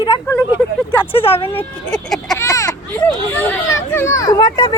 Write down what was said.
বিরাট কোহলির কাছে যাবে নাকি? তোমারটা।